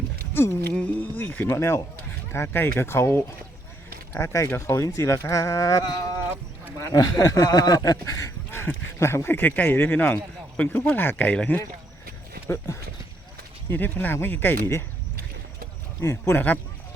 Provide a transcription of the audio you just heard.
อื้อขึ้นมาแล้วถ้าใกล้กับเขา ถ้าใกล้กับเขาจังสิละครับ ครับมาแล้วครับ ลากไว้ใกล้ๆเลยพี่น้องเพิ่นคือว่าลากไก่ละฮะ เอ้อ นี่เด้เพิ่นลากไว้ใกล้ๆนี่เด้ นี่พูดนะครับ